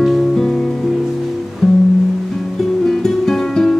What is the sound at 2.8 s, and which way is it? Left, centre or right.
Music, centre.